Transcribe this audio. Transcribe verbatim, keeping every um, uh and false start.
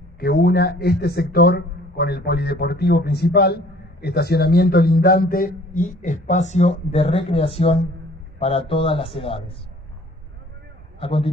Que una este sector con el polideportivo principal, estacionamiento lindante y espacio de recreación para todas las edades. A continuación.